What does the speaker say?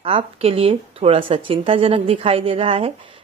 आपके लिए थोड़ा सा चिंताजनक दिखाई दे रहा है।